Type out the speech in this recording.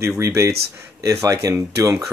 Do rebates if I can do them